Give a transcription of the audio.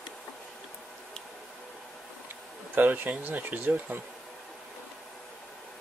Короче, я не знаю, что сделать надо.